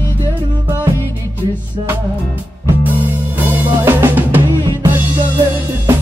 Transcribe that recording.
出る毎日さ、お前に泣きられて。